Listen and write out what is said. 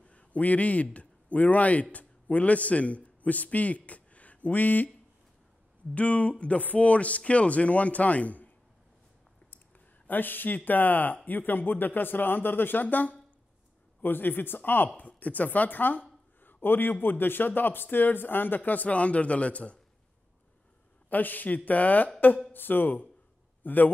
We read, we write, we listen, we speak. We do the four skills in one time. Ash-shita, you can put the kasra under the shadda, because if it's up, it's a fatha, or you put the shadda upstairs and the kasra under the letter. Ash-shita, so the